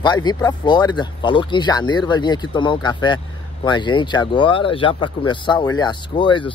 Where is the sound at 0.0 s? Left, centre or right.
Centre.